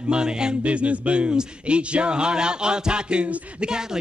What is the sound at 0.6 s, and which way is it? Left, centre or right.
A man's voice, right.